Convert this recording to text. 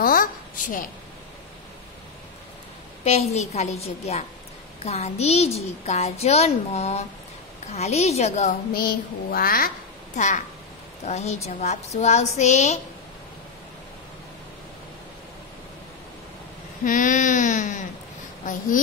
છે. પહેલી ખાલી જગ્યા, ગાંધીજી કા જન્મ ખાલી જગહ મેં હુઆ થા. તો અહીં જવાબ શું આવશે? અહીં.